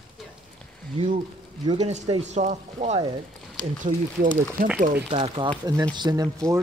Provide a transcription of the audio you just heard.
You're going to stay soft, quiet until you feel the tempo back off, and then send him forward.